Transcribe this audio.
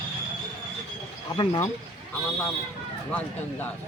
আপনার নাম? আমার নাম লালচাঁদ দাস।